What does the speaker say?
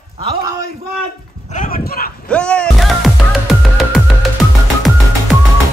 ఆవో ఆవో ఇర్ఫాన్. అరే పట్టుకోరా.